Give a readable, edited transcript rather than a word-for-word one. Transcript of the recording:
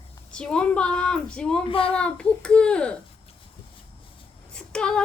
지원바람, 지원바람, 포크, 숟가락.